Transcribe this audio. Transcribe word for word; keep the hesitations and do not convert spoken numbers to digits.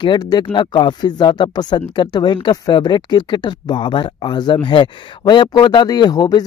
देखना काफ़ी ज़्यादा पसंद करते हैं। वही इनका फेवरेट क्रिकेटर बाबर आजम है। वही आपको बता दें ये हॉबीज।